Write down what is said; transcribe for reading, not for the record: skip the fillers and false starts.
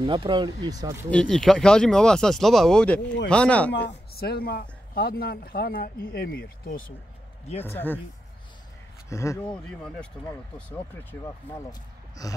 Napravili i sad to. I kaži mi ova sad slova ovdje, Hana. Selma, Adnan, Hana i Emir, to su djeca i ovdje ima nešto malo, to se okreće ovako malo.